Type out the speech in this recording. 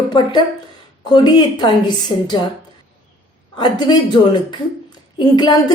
பட்ட கொடியை தாங்கி சென்றார். அதுவே ஜோனுக்கு இங்கிலாந்து.